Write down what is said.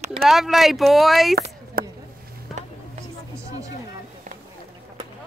Lovely, boys.